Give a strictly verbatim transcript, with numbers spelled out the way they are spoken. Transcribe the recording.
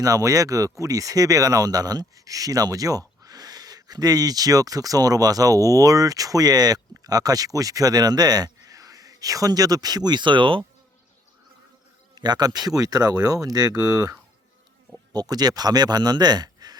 나무에 그 꿀이 세 배가 나온다는 쉬나무죠. 근데 이 지역 특성으로 봐서 오월 초에 아카시 꽃이 피어야 되는데 현재도 피고 있어요. 약간 피고 있더라고요. 근데 그 엊그제 밤에 봤는데.